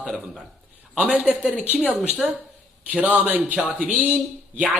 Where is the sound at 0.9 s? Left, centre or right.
Right.